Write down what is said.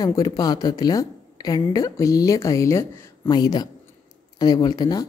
നമുക്കൊരു പാത്രത്തിൽ 2 വലിയ കയ്യിൽ മൈദ, അതേപോലെ തന്നെ.